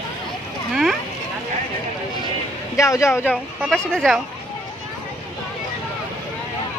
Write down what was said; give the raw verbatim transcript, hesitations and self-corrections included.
হুম, যাও যাও যাও, পাপার সাথে যাও।